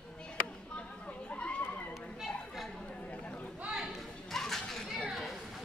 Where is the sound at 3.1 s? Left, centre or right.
Left.